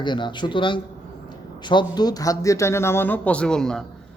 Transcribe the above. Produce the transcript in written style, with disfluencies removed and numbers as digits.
না। সুতরাং সব দুধ হাত দিয়ে টাইনে নামানো পসিবল না।